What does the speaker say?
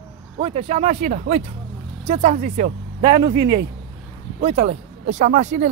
Uite, și-a mașină, uite. Ce ți-am zis eu? De-aia nu vin ei. Uite-le, și-a mașinile.